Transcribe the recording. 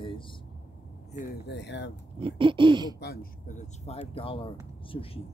They have a whole bunch, but it's $5 sushi.